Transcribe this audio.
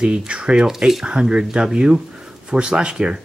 The Trail 800W for SlashGear.